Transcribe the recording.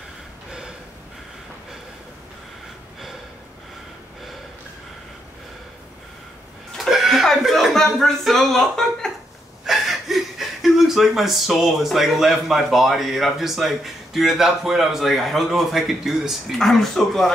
I filmed that for so long. It looks like my soul has left my body, and I'm just like, dude, at that point I was like, I don't know if I could do this anymore. I'm so glad.